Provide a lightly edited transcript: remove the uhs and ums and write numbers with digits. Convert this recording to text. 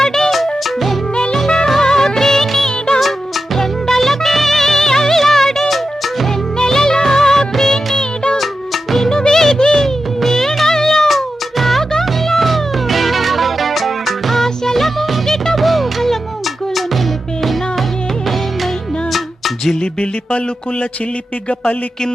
వెన్నెలలో త్రినీడ ఎండలకే అల్లాడే వెన్నెలలో త్రినీడ నిను వీధి వీణల్లో రాగంలో ఆశల ముంగిట ఊహల ముగ్గులు నిలిపేనా ఏమైనా. జిలిబిలి పలుకుల చిలిపిగ పలికిన.